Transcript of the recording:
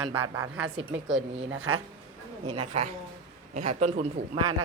บาทบาท50ไม่เกินนี้นะคะ นี่นะคะ นี่ค่ะต้นทุนถูกมากนะ